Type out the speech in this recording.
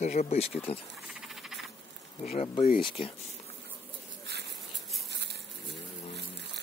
Жабиськи тут. Жабиськи.